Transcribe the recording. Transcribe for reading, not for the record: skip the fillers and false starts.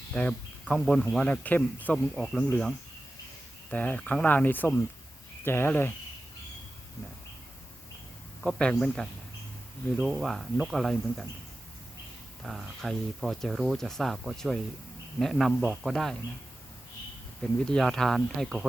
แต่ข้างบนหัวเนี่ยเข้มส้มออกเหลืองๆ แต่ข้างล่างนี่ส้มแจ๋เลย นะ ก็แปลกเหมือนกันนะไม่รู้ว่านกอะไรเหมือนกัน ถ้าใครพอจะรู้จะทราบก็ช่วยแนะนำบอกก็ได้นะ เป็นวิทยาทานให้กับคน